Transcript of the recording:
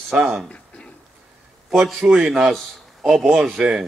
Почуй нас, о Боже.